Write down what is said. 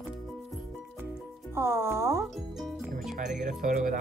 Aww. Can we try to get a photo without